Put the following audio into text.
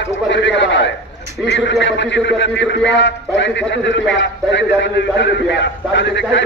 ऊपर बिक रहा है 20 रुपया, 25 रुपया, 30 रुपया, 35, 36 रुपया, 35, 40 रुपया, 40, 40।